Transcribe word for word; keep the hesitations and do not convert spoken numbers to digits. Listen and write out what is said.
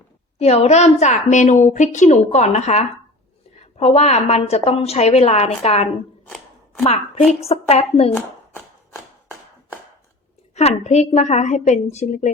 เดี๋ยวเริ่มจากเมนูพริกขี้หนูก่อนนะคะ เพราะว่ามันจะต้องใช้เวลาในการ หมักพริกสักแป๊บหนึ่ง หั่นพริกนะคะ ให้เป็นชิ้นเล็กๆ